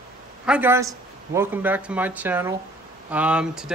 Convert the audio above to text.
Hi guys, welcome back to my channel. Today